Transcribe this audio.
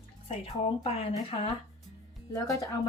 ใส่ท้องปลานะคะ แล้วก็จะเอามา